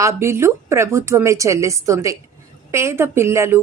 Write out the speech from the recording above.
ఆ బిల్లు ప్రభుత్వమే చెల్లిస్తుంది. పేద పిల్లలు.